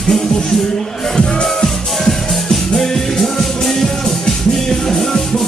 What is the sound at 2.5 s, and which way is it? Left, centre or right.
Music, centre.